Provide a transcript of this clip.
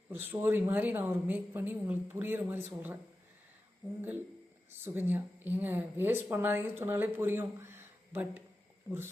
ஒரு ஸ்டோரி மாதிரி நான் ஒரு மேக் பண்ணி உங்களுக்கு புரிகிற மாதிரி சொல்கிறேன். உங்கள் சுகன்யா. ஏங்க வேஸ்ட் பண்ணாதீங்கன்னு சொன்னாலே புரியும். பட் ஒரு